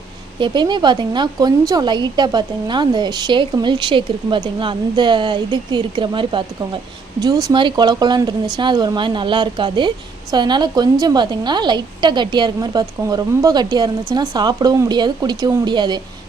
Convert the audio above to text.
எப்பயுமே பார்த்தீங்கன்னா கொஞ்சம் லைட்டாக பார்த்தீங்கன்னா அந்த ஷேக், மில்க் ஷேக் இருக்கும் பார்த்தீங்களா, அந்த இதுக்கு இருக்கிற மாதிரி பார்த்துக்கோங்க. ஜூஸ் மாதிரி கொல கொலன்னு இருந்துச்சுன்னா அது ஒரு மாதிரி நல்லா இருக்காது. ஸோ அதனால் கொஞ்சம் பார்த்தீங்கன்னா லைட்டாக கட்டியாக இருக்க மாதிரி பார்த்துக்கோங்க. ரொம்ப கட்டியாக இருந்துச்சுன்னா சாப்பிடவும் முடியாது, குடிக்கவும் முடியாது.